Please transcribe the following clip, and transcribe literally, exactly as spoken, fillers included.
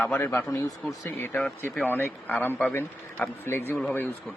রাবারের button use করছে, এটা চেপে অনেক আরাম পাবেন, আপনি ফ্লেক্সিবল ভাবে ইউজ করতে।